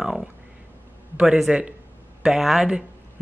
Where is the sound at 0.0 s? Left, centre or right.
Centre.